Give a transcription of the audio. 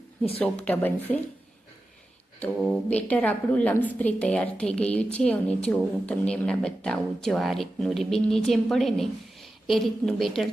Soft બનશે. તો better આપણું લમ્સ ફ્રી તૈયાર થઈ ગયું છે. અને જો હું તમને હમણાં બતાવું, જો આ રીતનું રિબિનની જેમ પડે ને એ રીતનું બેટર.